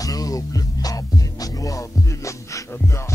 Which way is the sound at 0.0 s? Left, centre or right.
Left.